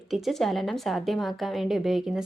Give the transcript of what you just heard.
എത്തിച്ച് ചലനം സാധ്യമാക്കാൻ വേണ്ടി ഉപയോഗിക്കുന്ന.